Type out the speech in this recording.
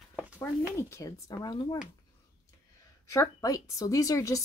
for many kids around the world. Shark Bites. So these are just